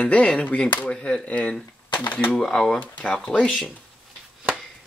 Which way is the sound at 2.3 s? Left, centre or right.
Centre.